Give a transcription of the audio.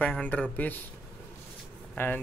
500 rupees. And